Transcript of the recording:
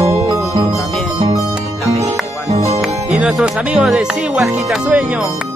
También la gente de Huánuco. Y nuestros amigos de Sihuas Quitasueño.